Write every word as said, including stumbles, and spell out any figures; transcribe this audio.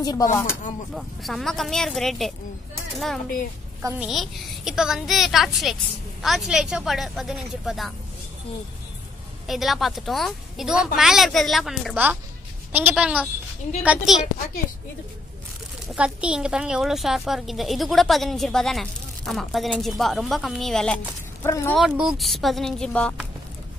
அஞ்சு ரூபாவா? ஆமா. செம்ம கம்மியா இருக்கு ரேட்டு, எல்லாம் ரொம்ப கம்மி. இப்போ வந்து torch lights, torch லைட்ஸும் படு பதினஞ்சு ரூபாய் தான். இதெல்லாம் பார்த்துட்டோம். இதுவும் மேலே இருக்கிறதுலாம் பன்னெண்டு ரூபா. இங்க பாருங்க கத்தி, கத்தி இங்க பாருங்க எவ்வளவு ஷார்ப்பா இருக்குது. இது கூட பதினஞ்சு ரூபாய் தானே? ஆமா, பதினஞ்சு ரூபாய், ரொம்ப கம்மி விலை. அப்புறம் நோட் புக்ஸ் பதினஞ்சு ரூபாய்.